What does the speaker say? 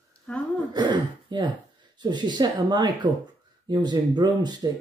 Oh. Yeah. So she set a mic up using broomstick.